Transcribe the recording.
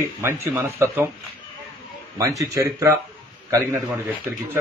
మంచి మనస్తత్వం, మంచి చరిత్ర కలిగినటువంటి వ్యక్తులకి ఇచ్చారు.